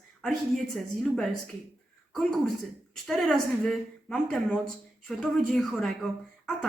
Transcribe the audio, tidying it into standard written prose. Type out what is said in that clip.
Archidiecezji Lubelskiej. Konkursy 4 razy wy, Mam tę moc, Światowy Dzień Chorego, a